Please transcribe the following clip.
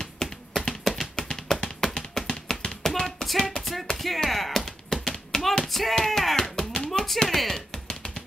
もちつきもちもちやねん。